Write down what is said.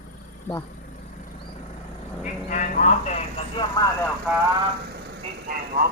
บ่ พริกแห้งหอมแดงกระเทียมมาแล้วครับ พริกแห้งหอม